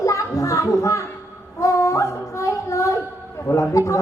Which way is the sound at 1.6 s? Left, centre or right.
Left.